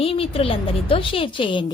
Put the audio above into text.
మీ మిత్రులందరితో share చేయండి.